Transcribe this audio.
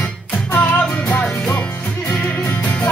会うまいよ。